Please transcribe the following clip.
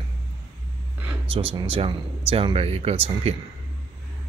做成像这样的一个成品。